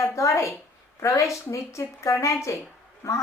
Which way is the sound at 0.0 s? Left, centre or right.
Left.